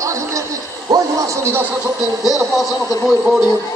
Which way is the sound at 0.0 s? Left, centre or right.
Right.